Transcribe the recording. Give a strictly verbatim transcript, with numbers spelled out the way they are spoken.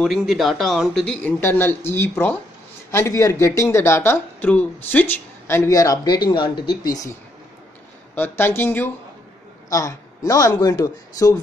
Storing the data onto the internal E E PROM, and we are getting the data through switch and we are updating onto the P C. Uh, thanking you. Uh, now I'm going to so.